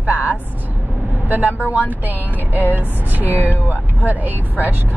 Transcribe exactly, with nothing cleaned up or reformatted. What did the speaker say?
Fast. The number one thing is to put a fresh